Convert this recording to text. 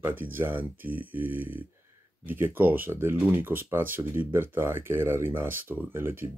Simpatizzanti di che cosa? Dell'unico spazio di libertà che era rimasto nelle TV.